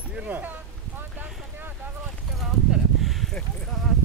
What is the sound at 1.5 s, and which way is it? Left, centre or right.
Boat, right.